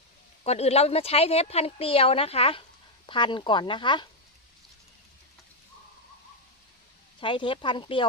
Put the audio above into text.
ก่อนอื่นเรามาใช้เทปพันเกลียวนะคะ พันก่อนนะคะ ใช้เทปพันเกลียว